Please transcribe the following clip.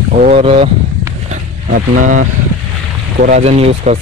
और अपना Coragen use कर।